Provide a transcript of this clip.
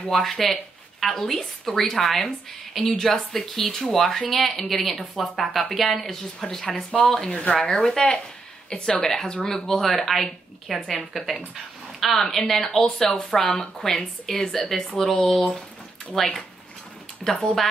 Washed it at least 3 times, and the key to washing it and getting it to fluff back up again is just put a tennis ball in your dryer with it. It's so good. It has a removable hood. I can't say enough good things. And then also from Quince is this little like duffel bag.